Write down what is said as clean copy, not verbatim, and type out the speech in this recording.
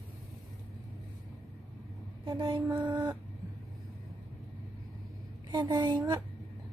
ただいま。ただいま。